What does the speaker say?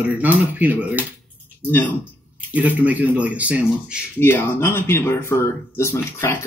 Not enough peanut butter. No. You'd have to make it into like a sandwich. Yeah, not enough peanut butter for this much cracker.